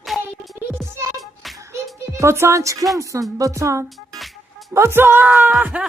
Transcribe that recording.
Batuhan, çıkıyor musun? Batuhan. Batuhan!